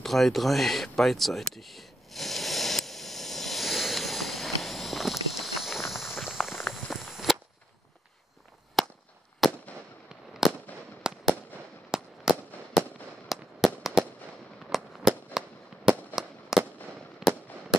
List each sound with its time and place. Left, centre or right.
0.0 s a sound: centre
8.8 s firecracker: centre
9.4 s fireworks: centre
13.3 s fireworks: centre
14.7 s fireworks: centre